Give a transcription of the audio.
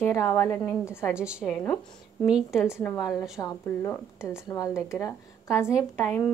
రావాలని నేను సజెస్ట్ చేయను. మీకు తెలిసిన వాళ్ళ షాపుల్లో, తెలిసిన వాళ్ళ దగ్గర కాసేపు టైం.